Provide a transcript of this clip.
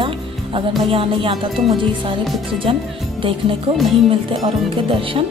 अगर मैं यहाँ नहीं आता तो मुझे ये सारे पितृजन देखने को नहीं मिलते और उनके दर्शन।